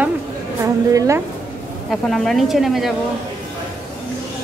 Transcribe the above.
আলহামদুলিল্লাহ। এখন আমরা নিচে নেমে যাব।